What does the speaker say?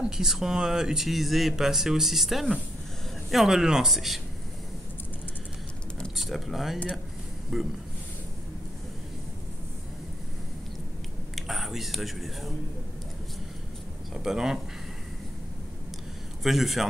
Qui seront utilisés et passés au système. Et on va le lancer. Un petit apply. Boom. Ah oui, c'est ça que je voulais faire. Ça va pas long. En fait, je vais faire.